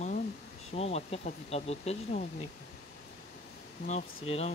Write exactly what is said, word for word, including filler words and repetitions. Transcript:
Шумо матка қати отводка ҷудо мекунед? Нав сиғира.